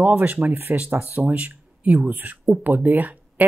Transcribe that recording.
Novas manifestações e usos. O poder é